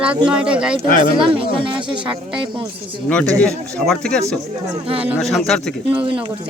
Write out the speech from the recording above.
রাত 9টায় গাড়িতে উঠছিলাম, এখানে এসে 7টায় পৌঁছেছি। 9টা কি সাভার থেকে আসছো? হ্যাঁ। না সান্তাহার থেকে? নবীনগর।